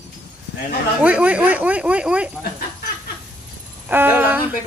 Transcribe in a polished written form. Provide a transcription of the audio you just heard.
อุ้ยอุ้ยอุ้ยอุ้ยอุ้ยอุ้ย เออ